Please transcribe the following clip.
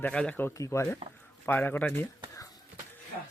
দেখা যাক ও কী করে পায়রা কটা নিয়ে।